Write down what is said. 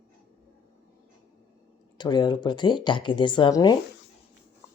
થોડી વાર ઉપરથી ઢાંકી દઈશું આપણે.